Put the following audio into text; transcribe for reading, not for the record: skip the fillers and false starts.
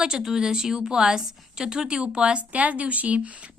चतुर्दशी उपवास, चतुर्थी उपवास त्याच दिवशी.